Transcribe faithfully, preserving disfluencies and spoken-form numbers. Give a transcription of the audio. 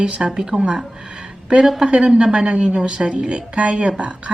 Sabi ko nga. Pero pakiramdaman ng inyong sarili, kaya ba?